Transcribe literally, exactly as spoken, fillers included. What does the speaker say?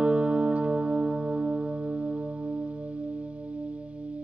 (no speech)